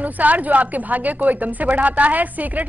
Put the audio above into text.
अनुसार जो आपके भाग्य को एकदम से बढ़ाता है। सीक्रेट।